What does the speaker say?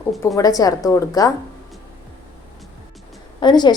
ഉപ്പും കൂടെ ചേർത്ത് കൊടുക്കുക. അതിനുശേഷം